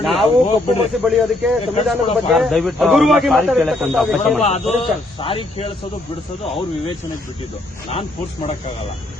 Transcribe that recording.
ನಾವು ಕಪ್ಪು ಮಸಿ ಬಳಿಯೋದಕ್ಕೆ ಸಂವಿಧಾನದ ಬಗ್ಗೆ ದಯವಿಟ್ಟು ಹಗುರವಾಗಿ ಸಾರಿ ಕೇಳಕ್ಕೆ ಒಂದು ಅವಕಾಶ ನೋಡಪ್ಪ, ಅದು ಸಾರಿ ಕೇಳಿಸೋದು ಬಿಡಿಸೋದು ಅವ್ರ ವಿವೇಚನೆಗೆ ಬಿಟ್ಟಿದ್ದು. ನಾನ್ ಫೋರ್ಸ್ ಮಾಡಕ್ಕಾಗಲ್ಲ.